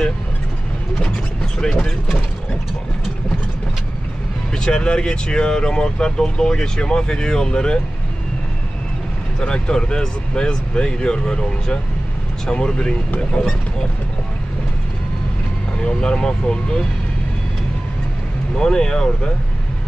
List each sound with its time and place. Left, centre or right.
1.4 s speech: centre
4.6 s speech: left
9.4 s speech: left
15.8 s speech: left
18.6 s speech: centre